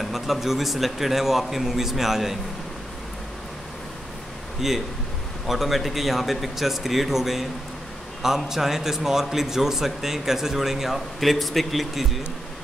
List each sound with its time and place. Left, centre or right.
0.0 s a man's voice: centre
4.6 s a man's voice: centre